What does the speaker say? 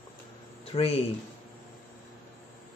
3.